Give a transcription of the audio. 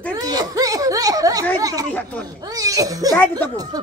दाबि देबो।